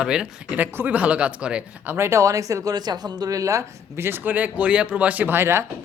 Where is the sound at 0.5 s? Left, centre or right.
Right.